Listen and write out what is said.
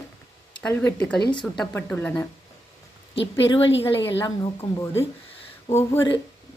கல்வெட்டுகளில் சுட்டப்பட்டுள்ளன. இப்பெருவழிகளையெல்லாம் நோக்கும்போது ஒவ்வொரு